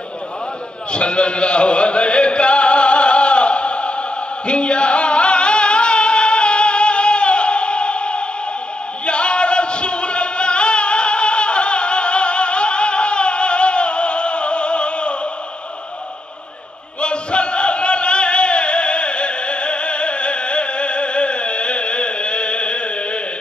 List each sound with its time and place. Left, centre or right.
0.9 s music: left
9.0 s a sound: left
17.0 s chant: left